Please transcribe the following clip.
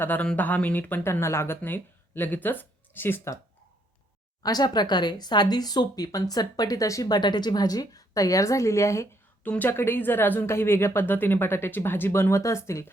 साधारण 10 मिनिट पण त्यांना लागत नाही, लगेचच शिजतात. अशा प्रकारे साधी सोपी पण चटपटीत अशी बटाट्याची भाजी तयार झालेली आहे. तुमच्याकडेही जर अजून काही वेगळ्या पद्धतीने बटाट्याची भाजी बनवत असतील.